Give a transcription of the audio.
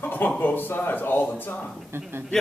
On both sides all the time.